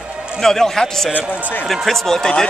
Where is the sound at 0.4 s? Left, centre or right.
Centre.